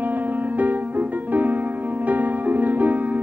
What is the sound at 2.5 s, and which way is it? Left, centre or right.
Music, right.